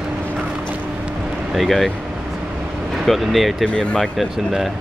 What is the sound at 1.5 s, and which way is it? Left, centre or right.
Speech, centre.